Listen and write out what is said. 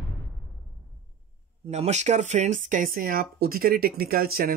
नमस्कार फ्रेंड्स, कैसे हैं आप? अधिकारी टेक्निकल चैनल।